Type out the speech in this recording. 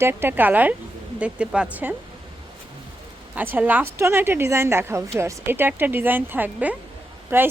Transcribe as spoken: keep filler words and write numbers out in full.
এটা একটা কালার দেখতে পাচ্ছেন। আচ্ছা, লাস্ট অন একটা ডিজাইন দেখাবো ভিউয়ার্স, এটা একটা ডিজাইন থাকবে। প্রাইস।